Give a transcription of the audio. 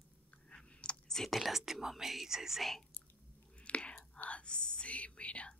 Si te lastimo, me dices, ¿eh? Así, mira.